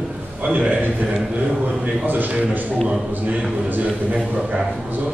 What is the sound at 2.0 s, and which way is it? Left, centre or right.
A man's voice, right.